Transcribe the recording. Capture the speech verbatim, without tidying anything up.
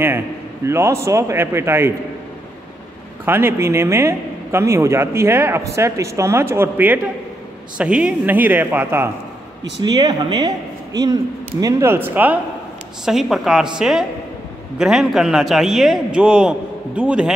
हैं। Loss of appetite, खाने पीने में कमी हो जाती है, अपसेट स्टोमच और पेट सही नहीं रह पाता। इसलिए हमें इन मिनरल्स का सही प्रकार से ग्रहण करना चाहिए। जो दूध है।